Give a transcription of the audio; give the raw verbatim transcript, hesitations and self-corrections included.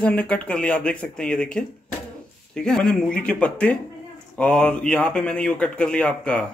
हमने कट कर लिया, आप देख सकते हैं, ये देखिए, ठीक है। मैंने मूली के पत्ते और यहाँ पे मैंने ये कट कर लिया आपका।